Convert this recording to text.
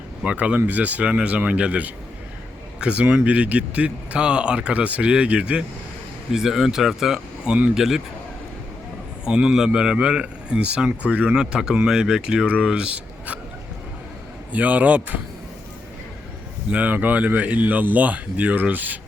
Bakalım bize sıra ne zaman gelir. Kızımın biri gitti, ta arkada sıraya girdi. Biz de ön tarafta onun gelip onunla beraber insan kuyruğuna takılmayı bekliyoruz. Ya Rab, la galibe illallah diyoruz.